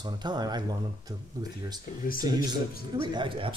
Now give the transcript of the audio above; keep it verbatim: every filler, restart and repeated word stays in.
On a time, I loan them to luthiers to use them.